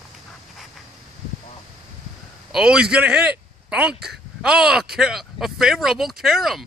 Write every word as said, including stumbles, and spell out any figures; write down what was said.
Oh, he's gonna hit it. Bunk. Oh, a, a favorable carom.